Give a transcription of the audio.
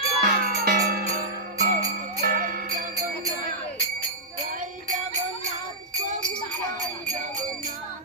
জয় জগন্নাথ, জয় জগন্নাথ প্রভু, জয় জগন্নাথ।